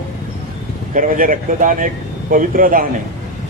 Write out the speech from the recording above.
खरं म्हणजे रक्तदान एक पवित्र दान आहे.